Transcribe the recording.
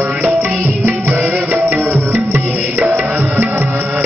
காணிக்கை தரவுக்கோ இறைவா.